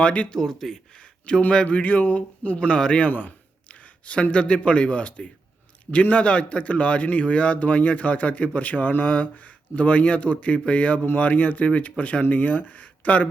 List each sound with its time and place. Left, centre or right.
0.0 s a man's voice: left
0.3 s speech: centre
1.3 s speech: left
1.6 s a man's voice: left
3.1 s speech: left
3.7 s a man's voice: left
12.2 s speech: left